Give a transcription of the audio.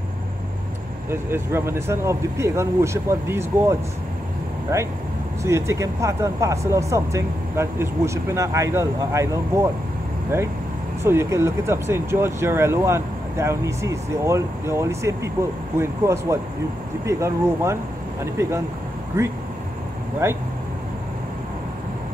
Is reminiscent of the pagan worship of these gods, right? So you're taking part and parcel of something that is worshiping an idol god, right? So you can look it up, St. George, Jarilo, and Dionysus, they're all the same people going across what? The pagan Roman and the pagan Greek, right?